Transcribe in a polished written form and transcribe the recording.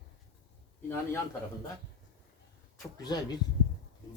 Binanın yan tarafında çok güzel bir